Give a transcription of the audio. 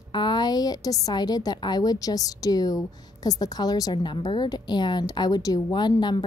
I decided that I would just do, because the colors are numbered, and I would do one number.